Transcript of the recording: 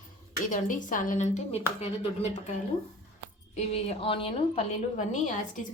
ఇదండి సాలన్ అంటే మిరపకాయలు, దొడ్డు మిరపకాయలు, ఇవి ఆనియన్, పల్లీలు, ఇవన్నీ యాజ్.